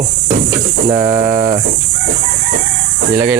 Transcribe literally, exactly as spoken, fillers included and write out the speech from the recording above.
Na nilagay.